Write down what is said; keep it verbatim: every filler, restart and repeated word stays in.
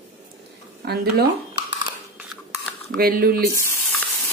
అందులో వెల్లుల్లి.